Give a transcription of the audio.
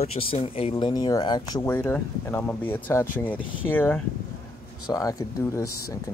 Purchasing a linear actuator, and I'm going to be attaching it here so I could do this and